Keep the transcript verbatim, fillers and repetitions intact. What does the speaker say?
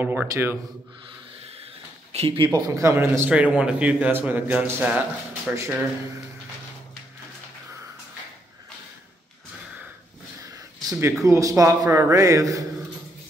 World War Two. Keep people from coming in the Strait of Juan de Fuca. That's where the gun sat, for sure. This would be a cool spot for a rave.